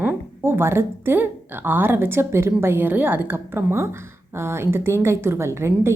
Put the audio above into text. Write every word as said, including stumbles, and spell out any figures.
வறுத்து ஆற வச்ச பெரும்பயறு, அதுக்கப்புறமா இந்த தேங்காய் துருவல் ரெண்டு.